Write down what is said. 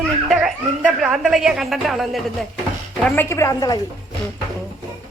നിന്റെ ഭ്രാന്തളകിയ കണ്ടിട്ടാണോ എന്നിടുന്നത്? ബ്രഹ്മയ്ക്ക് ഭ്രാന്തളകി.